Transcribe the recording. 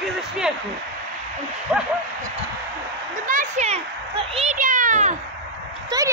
Ze śmiechu. Zobaczcie, to Iga! To.